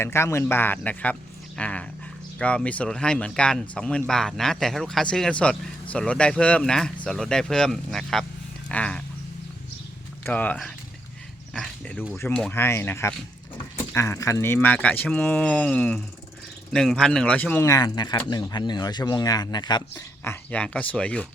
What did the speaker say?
190,000 บาทนะครับ ก็มีส่วนลดให้เหมือนกัน 20,000 บาทนะ แต่ถ้าลูกค้าซื้อเงินสดส่วนลดได้เพิ่มนะ ส่วนลดได้เพิ่มนะครับ ก็ อ่ะเดี๋ยวดูชั่วโมงให้นะครับ คันนี้มากะชั่วโมง 1,100 ชั่วโมงงานนะครับ 1,100 ชั่วโมงงานนะครับอ่ะยางก็สวยอยู่